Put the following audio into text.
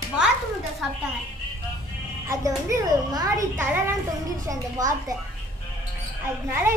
வாத்து முட்டை சாப்பிட்டாங்க. அது வந்து ஒரு மாதிரி தலைலாம் தொங்கிடுச்சு அந்த வாத்தை. அதனால.